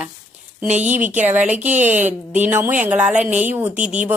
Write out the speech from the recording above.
நெய் விற்கிற விலைக்கு தினமும் எங்களால் நெய் ஊற்றி தீபம்.